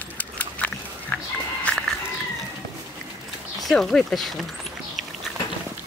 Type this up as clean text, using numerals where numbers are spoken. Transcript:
Все, вытащила.